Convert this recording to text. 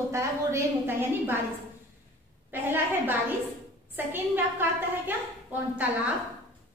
होता है वो रेन होता है, यानी बारिश। पहला है बारिश। सेकेंड में आपका आता है क्या? कौन? तालाब।